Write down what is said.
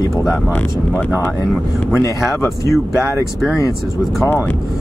People that much and whatnot. And when they have a few bad experiences with calling,